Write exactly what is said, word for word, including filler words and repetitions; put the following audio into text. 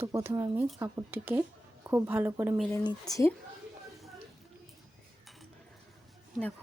তো প্রথমে আমি কাপড়টিকে খুব ভালো করে মেলে নিচ্ছি। দেখো।